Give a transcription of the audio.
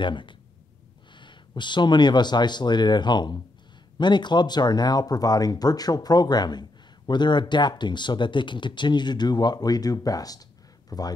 With so many of us isolated at home, many clubs are now providing virtual programming where they're adapting so that they can continue to do what we do best, provide.